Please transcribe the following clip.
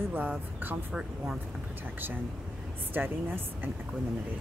Love, comfort, warmth, and protection, steadiness and equanimity.